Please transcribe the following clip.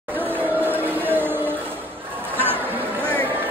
To you. Happy birthday.